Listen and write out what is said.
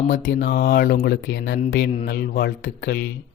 நாமத்தினால் உங்களுக்கு என் அன்பின் நல்வாழ்த்துக்கள்.